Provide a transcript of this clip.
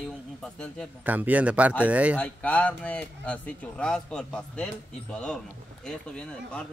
Un pastel, Chepe. También de parte de ella. Hay carne, así churrasco, el pastel y tu adorno. Esto viene de parte.